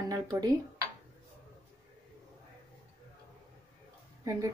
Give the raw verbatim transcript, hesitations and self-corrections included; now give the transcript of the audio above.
മഞ്ഞൾപ്പൊടി, രണ്ട്.